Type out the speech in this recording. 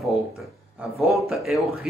Volta. A volta é o